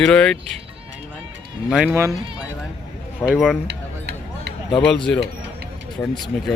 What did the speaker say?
08915100. Friends, మీకు.